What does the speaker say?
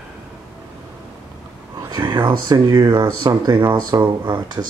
Okay, I'll send you something also to